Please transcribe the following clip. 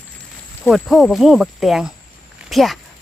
โพดโพบักโม่บักแตง เพีย